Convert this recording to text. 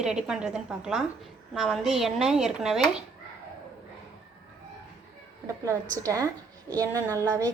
Ready பண்ணுறதுன்னு பார்க்கலாம். நான் வந்து எண்ணெய் ஏற்கனவே அடுப்பில் வச்சுட்டேன். எண்ணெய் நல்லாவே